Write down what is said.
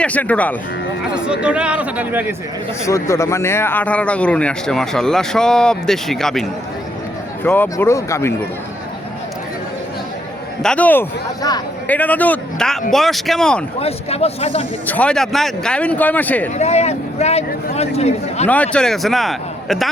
আসছেন টোটাল? 14টা, মানে 18টা গরু নিয়ে আসছে মাশাল্লাহ। সব দেশি গাবিন, সব গরু গাবিন গরু। দাদু, এটা দাদু বয়স কেমন? 6 দাঁত না? গাবিন কয় মাসের? 9 চলে গেছে না? দাম?